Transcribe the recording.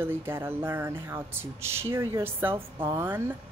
Really got to learn how to cheer yourself on.